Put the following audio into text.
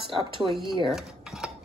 Up to a year.